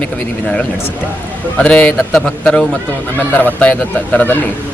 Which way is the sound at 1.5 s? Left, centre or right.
Centre.